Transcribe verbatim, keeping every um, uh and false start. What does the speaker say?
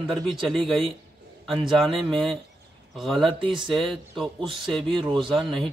अंदर भी चली गई अनजाने में गलती से, तो उससे भी रोज़ा नहीं।